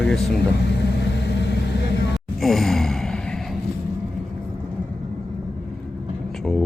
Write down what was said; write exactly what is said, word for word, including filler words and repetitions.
하겠습니다.